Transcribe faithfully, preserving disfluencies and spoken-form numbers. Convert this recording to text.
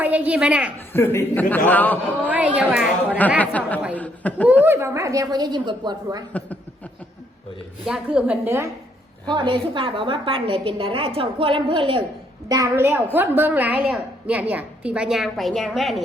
ยายยิ้มมาน่ะ เอา โอ้ยอย่าว่าขอดาราช่องข่อยอุ้ยบอกมาเดี๋ยวพ่อยายยิ้มก็ปวดหัว อย่าคือเพิ่นเด้อ พ่อแม่สุภาพเอามาปั้นให้เป็นดาราช่องครัวลำเพิ่นแล้วดังแล้วคนเบิ่งหลายแล้วเนี่ยเนี่ยที่ว่ายางไปยางมานี่